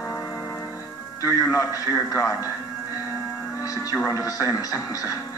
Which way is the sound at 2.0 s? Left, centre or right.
Left.